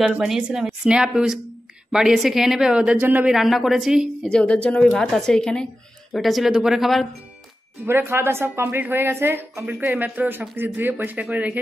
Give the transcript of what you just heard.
জল বানিয়েছিলাম। স্নেহা পিয়ুষ বাড়ি এসে খেয়ে নেবে, ওদের জন্য আমি রান্না করেছি। এই যে ওদের জন্য আমি ভাত আছে এখানে। তো এটা ছিল দুপুরে খাবার। দুপুরে খাওয়া দাওয়া সব কমপ্লিট হয়ে গেছে। কমপ্লিট করে এইমাত্র সব কিছু ধুয়ে পরিষ্কার করে রেখে।